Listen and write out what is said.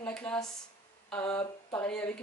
La classe, à parler avec.